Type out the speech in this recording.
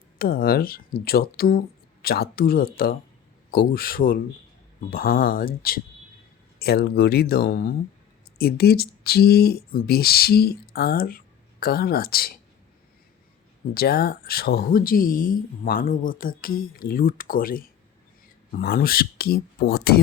তার যত চাতুরতা, কৌশল, ভাঁজ, অ্যালগরিদম, এদের চেয়ে বেশি আর কার আছে, যা সহজেই মানবতাকে লুট করে, মানুষকে পথে।